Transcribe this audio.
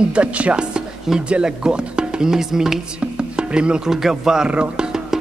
Да час, неделя, год, и не изменить времен круговорот.